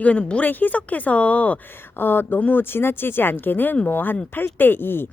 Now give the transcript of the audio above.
이거는 물에 희석해서 너무 지나치지 않게는 뭐 한 8대 2.